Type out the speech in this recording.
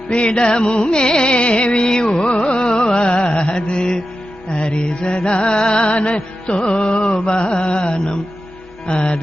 விடமுமேவி ஓவாது அரிசதான சோபானம்.